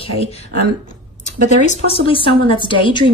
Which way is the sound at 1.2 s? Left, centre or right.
Left.